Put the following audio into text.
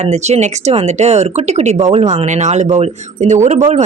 இருந்துச்சு. நெக்ஸ்ட்டு வந்துட்டு ஒரு குட்டி குட்டி பவுல் வாங்கினேன், 4 பவுல். இந்த ஒரு பவுல்.